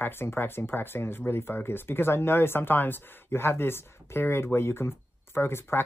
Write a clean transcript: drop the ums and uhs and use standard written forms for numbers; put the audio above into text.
Practicing, practicing, practicing, and it's really focused. Because I know sometimes you have this period where you can focus,